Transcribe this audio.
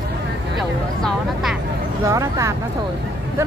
Kiểu gió nó tạt. Gió nó tạt nó thổi. Rất.